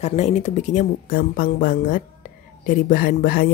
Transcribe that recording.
Karena ini tuh bikinnya gampang banget, dari bahan-bahannya.